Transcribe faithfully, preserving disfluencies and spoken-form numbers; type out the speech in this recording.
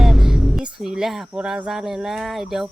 কিছুই লেখাপড়া জানে না, এটাও।